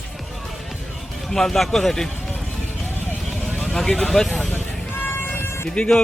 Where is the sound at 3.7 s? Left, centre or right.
Centre.